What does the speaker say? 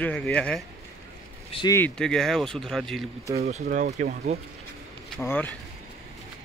जो है गया है सीधे गया है वसुधारा झील, तो वसुधारा के वहाँ को। और।